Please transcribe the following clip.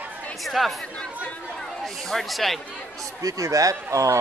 It's tough. It's hard to say. Speaking of that,